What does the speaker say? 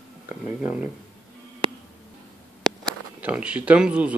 Calma aí, não, né? Então digitamos os